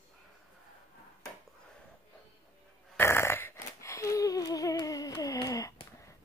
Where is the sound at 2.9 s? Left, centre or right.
Left.